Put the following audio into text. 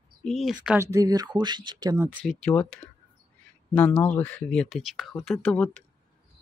И с каждой верхушечки она цветет на новых веточках. Вот это вот.